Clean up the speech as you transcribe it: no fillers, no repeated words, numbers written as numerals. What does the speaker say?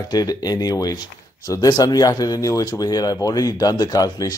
NaOH. So this unreacted NaOH over here, I've already done the calculation.